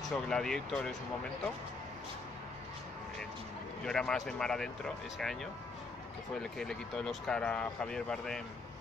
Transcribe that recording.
Gladiator en su momento. Yo era más de Mar Adentro ese año, que fue el que le quitó el Oscar a Javier Bardem.